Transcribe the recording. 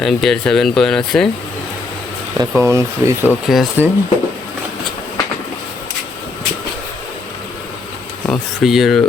Ampere 7 point আছে। এখন fridge ওকে আছে। ফ্রিজের।